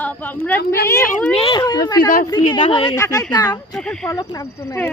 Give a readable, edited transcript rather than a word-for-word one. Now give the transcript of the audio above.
আমরা মেয়ে হয়ে ফিদা ফিদা হয়ে গেছি। তাকাইতাম, চোখের পলক নামতো না।